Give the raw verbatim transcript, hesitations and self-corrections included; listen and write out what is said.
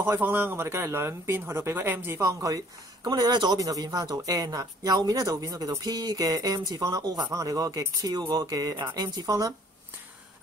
開方啦，咁我哋梗係兩邊去到俾個 m 次方佢。咁我哋咧左邊就變翻做 n 啦，右面咧就會變咗叫做 p 嘅 m 次方啦，over 翻我哋嗰個嘅 q 嗰個嘅啊 m 次方啦。